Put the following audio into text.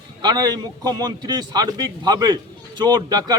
কারণ এই মুখ্যমন্ত্রী সার্বিকভাবে চোর ডাকাত।